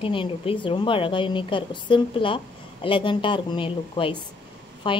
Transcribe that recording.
9 rupees. ரொம்ப அழகாக யூனிக்காக இருக்கும். சிம்பிளாக எலகண்ட்டாக இருக்குமே லுக் வைஸ். 5.